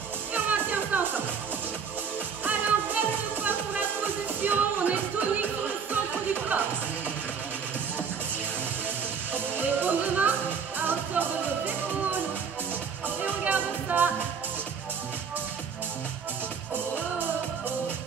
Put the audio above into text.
Et on maintient ça encore. Allez, on reste pas sur la position, on est tonique sur le centre du corps. Les paumes de main à hauteur de vos épaules. Et on garde ça.